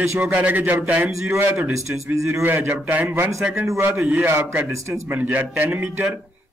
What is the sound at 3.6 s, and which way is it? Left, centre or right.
Speech, right.